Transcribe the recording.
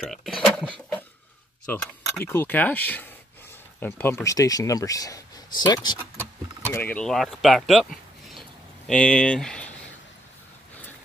Truck. So, pretty cool cache. And pumper station number 6. I'm gonna get it locked back up and.